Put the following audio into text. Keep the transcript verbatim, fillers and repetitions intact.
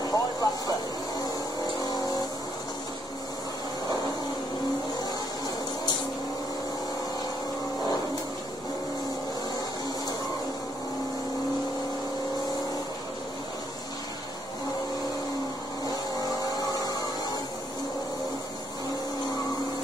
Five laps left.